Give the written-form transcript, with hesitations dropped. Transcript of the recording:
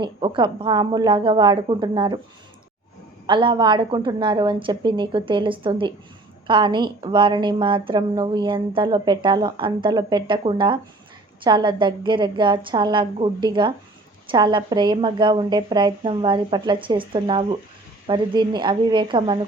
ఒక పాములాగా వాడుకుంటున్నారు. అలా వాడుకుంటున్నారు అని చెప్పి నీకు తెలుస్తుంది. కానీ వారిని మాత్రం నువ్వు ఎంతలో పెట్టాలో అంతలో పెట్టకుండా చాలా దగ్గరగా, చాలా గుడ్డిగా, చాలా ప్రేమగా ఉండే ప్రయత్నం వారి పట్ల చేస్తున్నావు. మరి దీన్ని అవివేకం.